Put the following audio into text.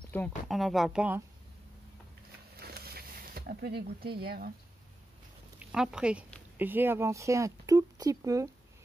Donc, on n'en parle pas. Hein. Un peu dégoûté hier. Hein. Après, j'ai avancé un tout petit peu.